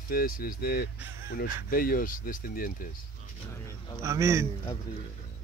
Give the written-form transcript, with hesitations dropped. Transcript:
Y les dé unos bellos descendientes. Amén.